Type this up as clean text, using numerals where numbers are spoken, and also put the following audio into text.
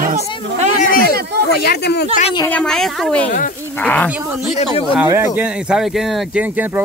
Collar de montaña se llama esto, ve. Ah. Bien bonito. A ver, ¿quién sabe quién probar?